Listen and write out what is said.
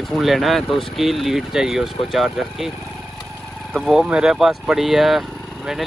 Phone लेना है तो उसकी लीड चाहिए उसको चार्जर की, तो वो मेरे पास पड़ी है, मैंने।